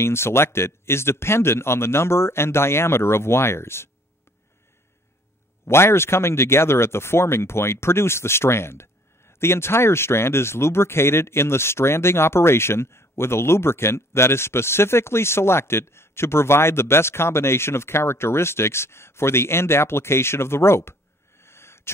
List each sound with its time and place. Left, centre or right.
0.0 s speech: left
5.7 s speech: left
21.4 s a sound: left